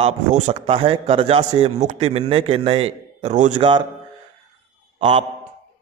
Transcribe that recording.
लाभ हो सकता है। कर्जा से मुक्ति मिलने के नए रोजगार आप।